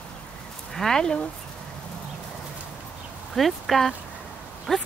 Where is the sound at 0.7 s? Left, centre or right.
Centre.